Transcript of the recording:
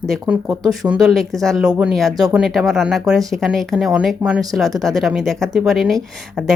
দেখুন কত সুন্দর লাগতেছে আর লোভনীয়। আর যখন এটা আমার রান্না করে সেখানে এখানে অনেক মানুষ ছিল, হয়তো তাদের আমি দেখাতে পারিনি। আর।